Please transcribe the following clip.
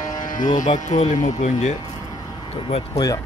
Dua bakul RM50 untuk buat tempoyak.